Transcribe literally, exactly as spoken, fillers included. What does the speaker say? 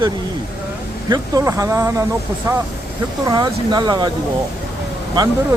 들이 벽돌 하나하나 놓고 사, 벽돌 하나씩 날라가지고 만들어.